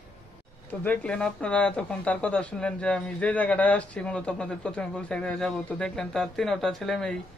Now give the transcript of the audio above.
তো দেখলেন আপনারা এতক্ষণ তার কথা শুনলেন যে আমি যে জায়গাটায় আসছি, মূলত আপনাদের প্রথমে বলছি এক জায়গায় যাবো। তো দেখলেন তার তিনটা ছেলে মেয়ে।